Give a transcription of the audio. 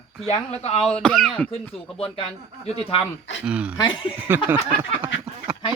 เถียงแล้วก็เอาเรื่องเนี้ยขึ้นสู่กระบวนการยุติธรรม อืม ให้